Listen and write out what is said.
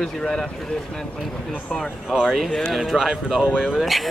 Jersey right after this, man, in the car. Oh, are you? Yeah. You're gonna drive for the whole way over there?